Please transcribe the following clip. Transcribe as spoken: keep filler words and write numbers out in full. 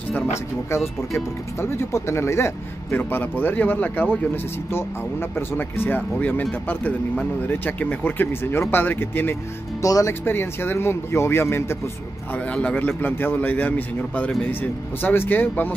Estar más equivocados. ¿Por qué? Porque pues, tal vez yo puedo tener la idea, pero para poder llevarla a cabo yo necesito a una persona que sea, obviamente, aparte de mi mano derecha, que mejor que mi señor padre, que tiene toda la experiencia del mundo. Y obviamente, pues al haberle planteado la idea, mi señor padre me dice, pues ¿sabes qué? Vamos.